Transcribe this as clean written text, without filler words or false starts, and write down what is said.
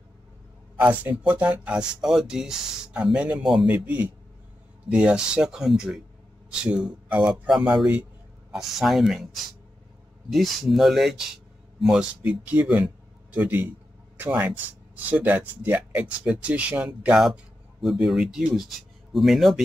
As important as all these and many more may be, they are secondary to our primary assignment. This knowledge must be given to the clients so that their expectation gap will be reduced. We may not be